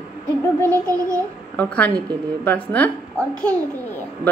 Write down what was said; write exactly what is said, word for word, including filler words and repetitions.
दूध पीने के लिए और खाने के लिए, बस ना, और खेलने के लिए।